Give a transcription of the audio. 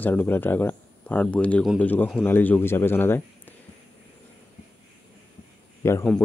এনচাৰটো দিবলৈ ট্ৰাই কৰা। ভাৰত বুৰঞ্জীৰ কোনটো যুগক সোণালী যুগ হিচাপে জনা যায়? ইয়াৰ সম্পূৰ্ণ।